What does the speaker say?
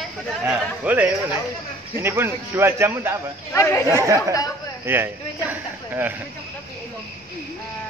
Nah, boleh, boleh. Ini pun 2 jam pun tak apa. 2 jam tak apa. Iya. 2 jam pun tak apa. 2 jam pun tak apa.